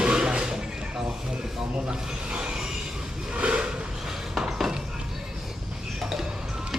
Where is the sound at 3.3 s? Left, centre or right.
Right.